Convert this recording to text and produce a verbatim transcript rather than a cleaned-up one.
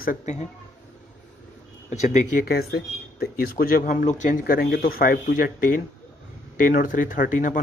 सकते हैं। अच्छा देखिए कैसे, तो इसको जब हम लोग चेंज करेंगे तो फाइव टू या टेन, टेन और थ्री थर्टीन अपन।